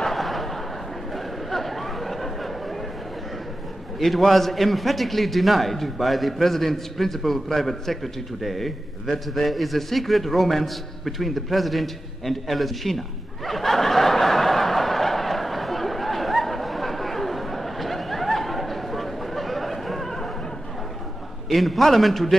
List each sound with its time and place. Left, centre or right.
0.0 s a sound: centre
1.1 s chatter: centre
4.0 s a man's voice: centre
13.5 s snicker: centre
21.5 s a man's voice: centre